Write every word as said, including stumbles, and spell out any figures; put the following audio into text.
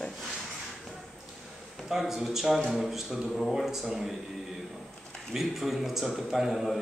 Так, звичайно, ми пішли добровольцями і, ну, відповідь на це питання.